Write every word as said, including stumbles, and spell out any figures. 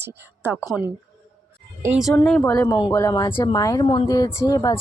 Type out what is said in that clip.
তখনই। এই জন্যেই বলে মঙ্গলা মা যে মায়ের মন্দিরে যে বা।